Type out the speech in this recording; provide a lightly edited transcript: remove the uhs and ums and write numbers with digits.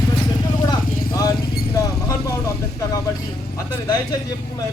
చెట్టులు కూడా నీకు ఇచ్చిన మహానుభావుడు అంబేద్కర్. కాబట్టి అతని దయచేసి చెప్తున్నా.